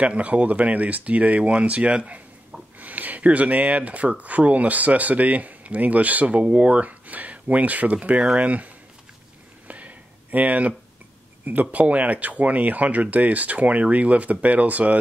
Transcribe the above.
gotten a hold of any of these D-Day ones yet. Here's an ad for Cruel Necessity, the English Civil War, Wings for the Baron, and Napoleonic 20, 100 Days 20, relive the battles of